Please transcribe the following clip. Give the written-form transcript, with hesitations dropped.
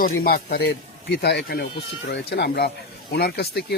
রিমা আক্তারের পিতা এখানে উপস্থিত রয়েছেন। আমরা ওনার কাছ থেকে